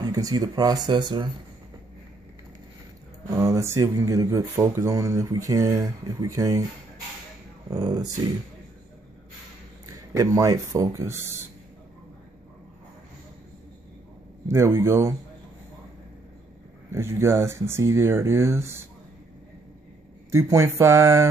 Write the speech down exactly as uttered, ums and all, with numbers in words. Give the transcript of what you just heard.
You can see the processor. Uh, let's see if we can get a good focus on it. If we can, if we can't, uh, let's see. It might focus. There we go. As you guys can see, there it is. three point five.